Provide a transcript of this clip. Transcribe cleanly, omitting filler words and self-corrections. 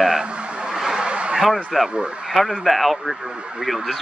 How does that work? How does the outrigger wheel just